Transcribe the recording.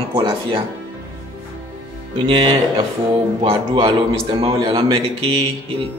Ŋkɔ le afia. Wonye efo Boadu alo Mr. Mawuli alo ame keke.